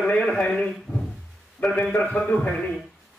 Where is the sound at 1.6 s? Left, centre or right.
Left.